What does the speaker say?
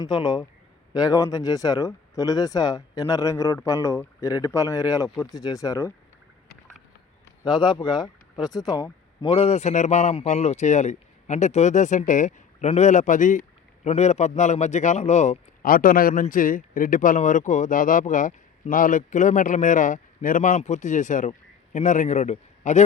ప్రాంతంలో వేగవంతం చేశారు. తొలిదశ inner ring road పనులు ఈ రెడ్డిపాలెం ఏరియాలో పూర్తి చేశారు. దాదాపుగా ప్రస్తుతం మూడో దశ నిర్మాణం పనులు చేయాలి. అంటే తొలి దశ అంటే 2010 2014 మధ్యకాలంలో ఆటోనగర్ నుంచి రెడ్డిపాలెం వరకు దాదాపుగా 4 కిలోమీటర్ల మేర నిర్మాణం పూర్తి చేశారు inner ring road. అదే.